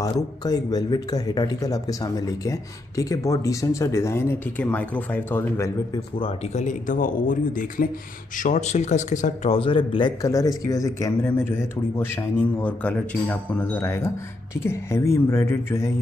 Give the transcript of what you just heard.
फारूक का एक वेलवेट का हिट आर्टिकल आपके सामने लेके आए, ठीक है। बहुत डिसेंट सा डिज़ाइन है, ठीक है। माइक्रो 5000 वेलवेट पे पूरा आर्टिकल है। एक दफ़ा ओवरव्यू देख लें। शॉर्ट सिल्क का इसके साथ ट्राउज़र है, ब्लैक कलर है, इसकी वजह से कैमरे में जो है थोड़ी बहुत शाइनिंग और कलर चेंज आपको नज़र आएगा, ठीक है। हैवी एम्ब्रॉयडर्ड जो है।